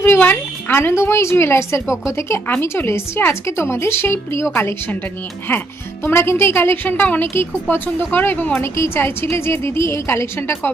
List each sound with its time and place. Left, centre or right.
0.0 s speech: left